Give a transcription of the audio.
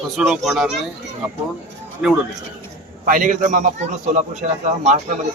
फसवणूक होणार नाही, आपण निवडून येणार. पाहिले गेलं तर मामा, पूर्ण सोलापूर शहरासह महाराष्ट्रामध्ये.